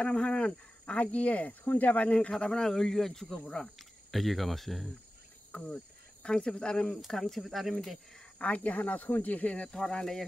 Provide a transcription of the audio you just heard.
사람 하나는 아기에 손잡아는 가다 보면 얼려 죽어버려. 애기가 맛이. 그 강습 사람인데 아기 하나 손지 해내 돌아내.